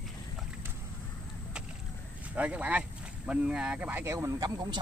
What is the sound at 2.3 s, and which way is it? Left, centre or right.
Speech, centre.